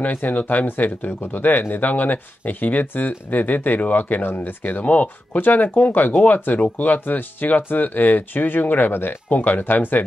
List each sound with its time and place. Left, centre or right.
0.0 s speech: left